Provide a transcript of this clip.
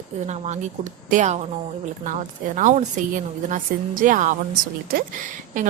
இது நான் வாங்கி கொடுத்தே ஆகணும், இவளுக்கு நான் எதனா ஒன்று செய்யணும், இதை நான் செஞ்சே ஆகணும்னு சொல்லிட்டு எங்கள்.